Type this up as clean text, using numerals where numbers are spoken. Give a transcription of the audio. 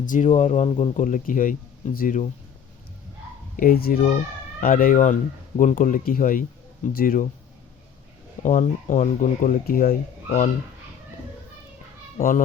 0 আর 1 গুণ করলে কি হয়? 0। এই 0 আর এই 1 গুণ করলে কি হয়? 0। 1 1 গুণ করলে কি হয়? 1। 1।